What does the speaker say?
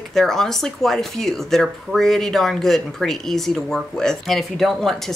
There are honestly quite a few that are pretty darn good and pretty easy to work with. And if you don't want to